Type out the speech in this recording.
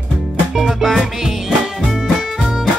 Goodbye me.